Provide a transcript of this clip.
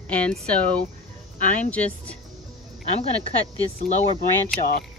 And so I'm going to cut this lower branch off.